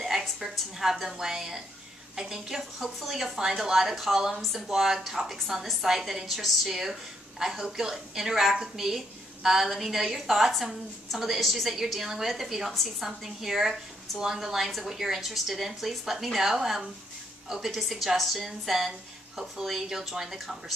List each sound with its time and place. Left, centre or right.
0.4 s a woman's voice: centre